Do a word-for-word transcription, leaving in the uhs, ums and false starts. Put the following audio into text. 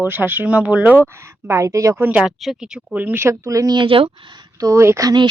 শাশুড়ি মা বললো, বাড়িতে যখন যাচ্ছ কিছু কলমি শাক তুলে নিয়ে যাও। তো এখানে।